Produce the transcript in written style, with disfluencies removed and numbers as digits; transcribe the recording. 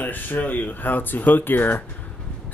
I'm going to show you how to hook your